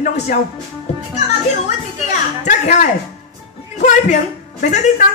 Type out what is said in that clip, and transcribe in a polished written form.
拢烧。你干嘛欺负阮弟弟啊？这起来，你看彼边，袂使你当。